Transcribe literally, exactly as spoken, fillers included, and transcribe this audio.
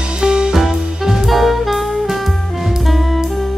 (no speech)